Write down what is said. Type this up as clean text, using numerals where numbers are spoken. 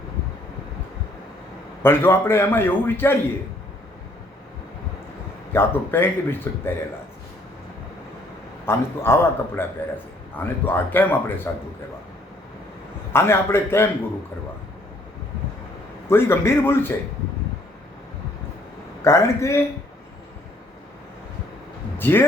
પણ જો આપણે એમાં એવું વિચારીએ કે આ તો પેન્ટ બિસ્તર પહેરેલા છે, આને તો આવા કપડાં પહેર્યા છે, આને તો આ કેમ આપણે સાધુ કહેવા, આને આપણે કેમ ગુરુ કરવા, તો એ ગંભીર ભૂલ છે. કારણ કે જે